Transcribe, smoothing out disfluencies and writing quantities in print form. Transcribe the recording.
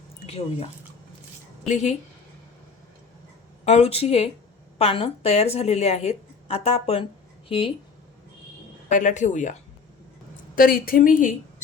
घेऊया. आपली ही अळूची हे पानं तयार झालेले आहेत. आता आपण ही पहिला ठेवूया. तर इथे मी ही.